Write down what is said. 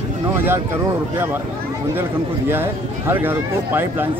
9,000 करोड़ रुपया बुंदेलखंड को दिया है, हर घर को पाइपलाइन।